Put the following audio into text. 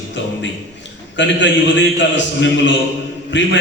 ఉంది. కనుక ఈ ఉదయకాల సమయంలో ప్రియమైన